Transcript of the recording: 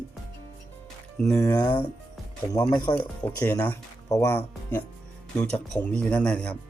เนื้อผมว่าไม่ค่อยโอเคนะ เพราะว่าเนี่ยดูจากผงที่อยู่ด้านในเลยครับ